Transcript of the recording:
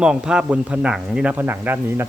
มองภาพบนผนังนี่นะผนังด้านนี้นะ